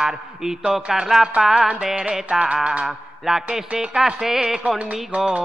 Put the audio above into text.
Y tocar la pandereta, la que se case conmigo.